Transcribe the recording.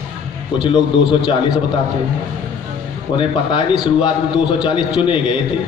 कुछ लोग 240 बताते हैं, उन्हें पता ही नहीं शुरुआत में 240 चुने गए थे।